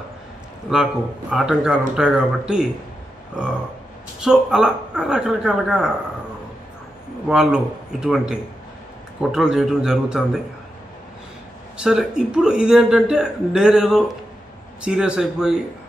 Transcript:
నాకు ఆటంకాలు ఉంటాయి కాబట్టి సో అలా రకరకాలుగా వాళ్ళు ఇటువంటి కుట్రలు చేయడం జరుగుతుంది. సరే, ఇప్పుడు ఇదేంటంటే నేనేదో సీరియస్ అయిపోయి.